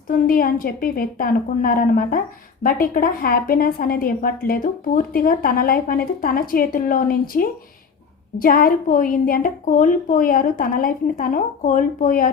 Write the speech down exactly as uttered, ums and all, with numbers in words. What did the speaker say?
ఇస్తుంది అని చెప్పి వ్యక్తి అనుకున్నారనమాట. బట్ ఇక్కడ హ్యాపీనెస్ అనేది ఇవ్వట్లేదు. పూర్తిగా తన లైఫ్ అనేది తన చేతుల్లో నుంచి జారిపోయింది, అంటే కోల్పోయారు, తన లైఫ్ని తను కోల్పోయారు.